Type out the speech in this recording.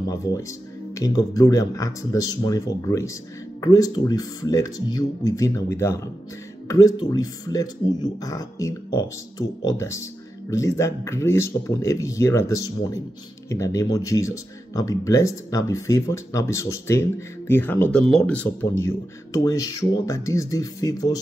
My voice. King of glory, I'm asking this morning for grace. Grace to reflect you within and without. Grace to reflect who you are in us to others. Release that grace upon every hearer this morning in the name of Jesus. Now be blessed, now be favored, now be sustained. The hand of the Lord is upon you to ensure that this day favors.